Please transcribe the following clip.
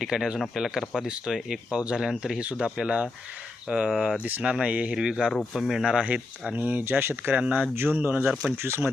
ठिकाणी अजून आपल्याला करपा दिसतोय. एक पाऊस झाल्यानंतर ही सुद्धा आपल्याला दिसणार नाही आहे. हिरवीगार रोपं मिळणार आहेत आणि ज्या शेतकऱ्यांना जून 2025मध्ये.